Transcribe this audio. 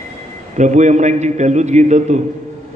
પ્રભુએ હમણાં જે પહેલું જ ગીત હતું.